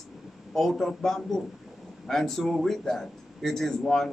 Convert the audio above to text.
out of bamboo. And so with that, it is one